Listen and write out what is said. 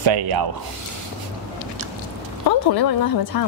肥油。我諗同呢個應該係咪差唔？